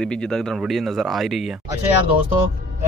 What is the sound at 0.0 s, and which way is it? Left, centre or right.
Speech, centre.